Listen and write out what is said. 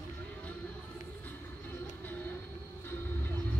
(no speech)